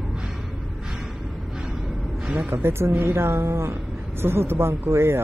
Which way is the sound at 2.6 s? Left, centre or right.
Right.